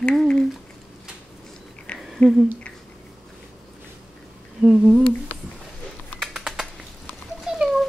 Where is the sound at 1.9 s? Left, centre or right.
Left.